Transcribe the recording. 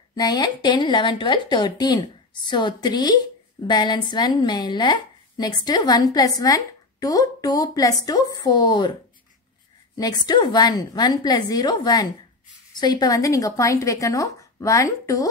9, 10, 11, 12, 13. So 3 balance 1 மேலே. Next 1 plus 1 2, 2 plus 2 4. Next 1, 1 plus 0 1. So இப்போ வந்து நீங்கள் பாயிண்ட் வைக்கணும். 1 2.